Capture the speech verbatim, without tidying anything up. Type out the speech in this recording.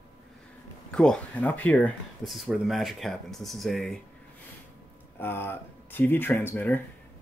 Cool. And up here, this is where the magic happens. This is a uh, T V transmitter.